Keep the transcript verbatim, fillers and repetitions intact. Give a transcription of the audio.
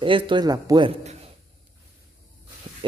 Esto es la puerta.